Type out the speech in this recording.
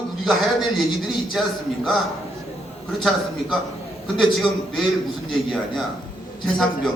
우리가 해야 될 얘기들이 있지 않습니까? 그렇지 않습니까? 근데 지금 내일 무슨 얘기하냐? 채상병.